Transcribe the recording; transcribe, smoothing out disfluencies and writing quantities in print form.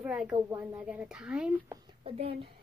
I go one leg at a time, but then.